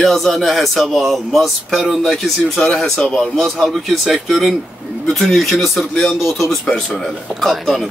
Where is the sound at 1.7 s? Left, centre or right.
Centre.